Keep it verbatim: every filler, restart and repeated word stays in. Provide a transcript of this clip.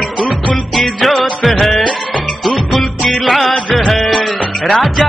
तू कुल की जोत है, तू कुल की लाज है। राजा।